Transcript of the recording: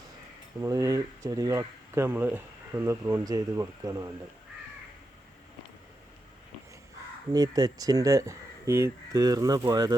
നമ്മൾ ഈ ചെടികളൊക്കെ നമ്മൾ ഒന്ന് പ്രൂൺ ചെയ്ത് കൊടുക്കുകയാണ് വേണ്ടത്. ഇനി ഈ തെച്ചിന്റെ ഈ തീർന്നു പോയത്.